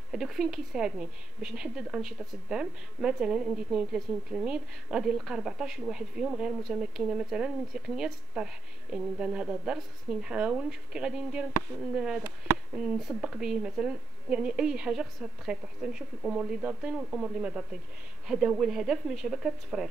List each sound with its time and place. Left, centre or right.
0.1 s speech: centre
13.2 s speech: centre